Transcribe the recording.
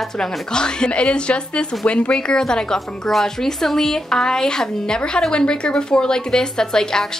That's what I'm gonna call it. It is just this windbreaker that I got from Garage recently. I have never had a windbreaker before like this that's like actually